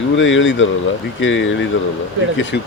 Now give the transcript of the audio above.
ಇವರೇ ಹೇಳಿದಾರಲ್ಲ, DK ಹೇಳಿದಾರಲ್ಲ, DK.